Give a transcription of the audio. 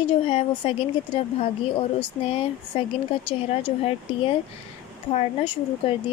जो है वो फैगिन की तरफ भागी और उसने फैगिन का चेहरा जो है टीयर फाड़ना शुरू कर दिया।